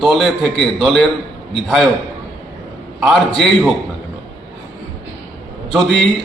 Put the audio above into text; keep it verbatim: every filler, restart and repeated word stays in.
দলে থেকে দলের বিধায়ক আর যেই হোক না কেন, যদি।